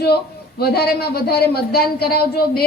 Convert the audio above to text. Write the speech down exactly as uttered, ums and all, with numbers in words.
વધારેમાં વધારે મતદાન કરાવજો. બે.